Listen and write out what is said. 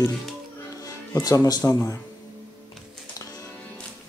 Вот самое основное.